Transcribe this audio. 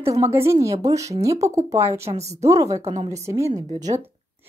В магазине я больше не покупаю, чем здорово экономлю семейный бюджет.